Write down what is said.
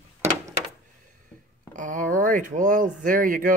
All right, well, there you go.